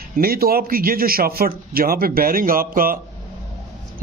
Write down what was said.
नहीं तो आपकी ये जो शाफ्ट जहां पे बैरिंग आपका।